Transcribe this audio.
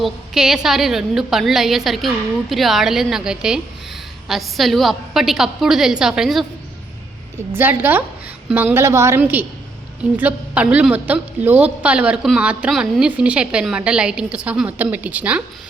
ఒకేసారి 2 పనులు అయ్యేసరికి ఊపిరి ఆడలేదు నాకైతే అస్సలు. అప్పటికప్పుడు తెలుసా ఫ్రెండ్స్, ఎగ్జాక్ట్గా మంగళవారంకి ఇంట్లో పనులు మొత్తం లోపల వరకు మాత్రం అన్నీ ఫినిష్ అయిపోయాయి అనమాట. లైటింగ్తో సహా మొత్తం పెట్టించిన.